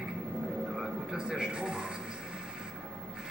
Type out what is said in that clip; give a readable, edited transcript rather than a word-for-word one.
Aber gut, dass der Strom aus ist.